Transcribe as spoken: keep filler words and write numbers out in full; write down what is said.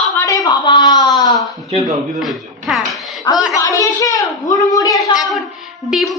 আরে বাবা, খেয়ে দাও, খিদে পেয়েছে। হ্যাঁ, তো আমি বাড়ি এসে হুড়মুড়িয়ে সব এখন ডিম।